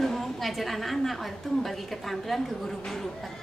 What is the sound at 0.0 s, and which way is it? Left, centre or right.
A woman's voice, centre.